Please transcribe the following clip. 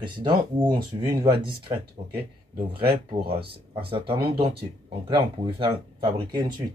Précédent où on suivait une loi discrète, ok? Donc vrai pour un certain nombre d'entiers. Donc là, on pouvait fabriquer une suite.